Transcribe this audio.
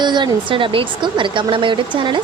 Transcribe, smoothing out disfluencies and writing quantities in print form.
And instant அப்டேட்ஸ்க்கு மறக்காம நம்ம YouTube சேனலை.